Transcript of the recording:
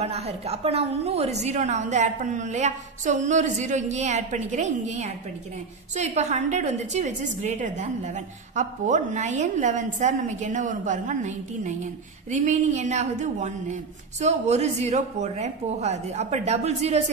ஆக இருக்கு. அப்போ நான் இன்னும் ஒரு ஜீரோ நான் வந்து ஆட் பண்ணணும் இல்லையா? ஸோ இன்னொரு ஜீரோ இங்கேயும் ஆட் பண்ணிக்கிறேன், இங்கேயும் ஆட் பண்ணிக்கிறேன். ஸோ இப்போ 100 வந்துச்சு, which is greater than 11. அப்போ 9 11 சார் நமக்கு என்ன வரும் பாருங்க, 99. ரிமைனிங் என்ன ஆகுது? 1. ஸோ ஒரு ஜீரோ போடுறேன், போகாது. அப்போ டபுள் ஜீரோ.